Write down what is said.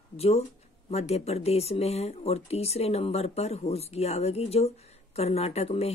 जो मध्य प्रदेश में है और तीसरे नंबर पर होसगी आवेगी जो कर्नाटक में।